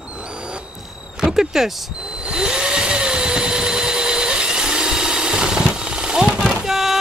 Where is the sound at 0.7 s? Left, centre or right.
Centre.